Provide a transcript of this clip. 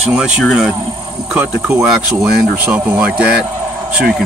Unless you're going to cut the coaxial end or something like that so you can